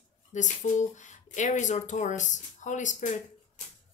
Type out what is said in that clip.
This Fool, Aries or Taurus. Holy Spirit.